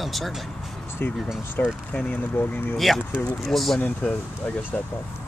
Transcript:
Certainly. Steve, you're going to start Kenny in the ballgame. You alluded to. Yes. What went into, I guess, that thought?